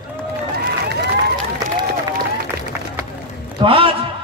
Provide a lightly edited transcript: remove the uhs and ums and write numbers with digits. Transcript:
तो आज